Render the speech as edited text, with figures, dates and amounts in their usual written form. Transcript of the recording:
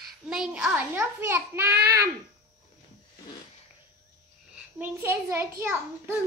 Mình ở nước Việt Nam. Mình sẽ giới thiệu từng.